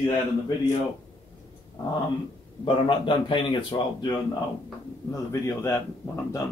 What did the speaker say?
That in the video, but I'm not done painting it, so I'll do another video of that when I'm done.